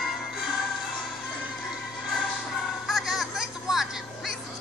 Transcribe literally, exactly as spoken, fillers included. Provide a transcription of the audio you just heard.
Hi guys, thanks for watching. Please.